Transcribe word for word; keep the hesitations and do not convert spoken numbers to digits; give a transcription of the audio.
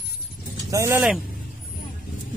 Sa ilalim.